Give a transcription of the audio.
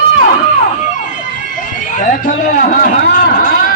కేకలు, ఆహాహా.